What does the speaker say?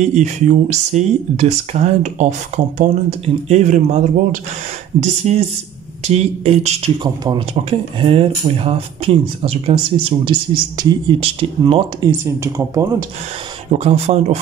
If you see this kind of component in every motherboard, this is THT component. Okay, here we have pins, as you can see. So this is THT, not SMT component. You can find, of